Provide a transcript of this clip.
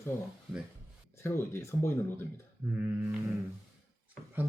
네. 새로 이제 선보이는 로드입니다.